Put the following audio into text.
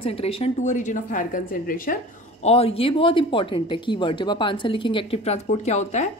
Concentration to a region of higher concentration. और ये बहुत इंपॉर्टेंट है कीवर्ड, जब आप आंसर लिखेंगे एक्टिव ट्रांसपोर्ट क्या होता है।